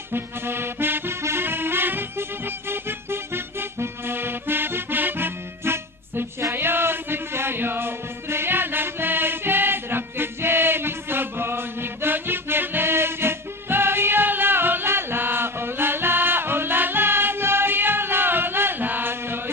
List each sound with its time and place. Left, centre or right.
0.1 s music: right